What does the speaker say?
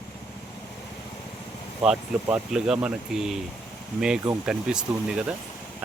పార్ట్లు పార్ట్లుగా మనకి మేఘం కనిపిస్తూ ఉంది కదా.